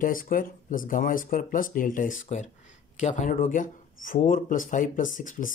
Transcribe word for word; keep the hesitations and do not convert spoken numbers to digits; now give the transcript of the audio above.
Square plus gamma square plus delta square. क्या find out हो गया? Four plus five plus six plus.